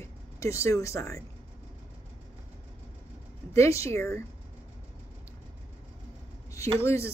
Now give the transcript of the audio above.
to suicide. This year, she loses